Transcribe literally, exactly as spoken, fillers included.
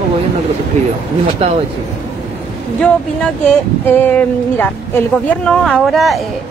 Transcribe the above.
Gobierno que lo suscribió, el mismo Estado de Chile. Yo opino que, eh, mira, el gobierno ahora eh,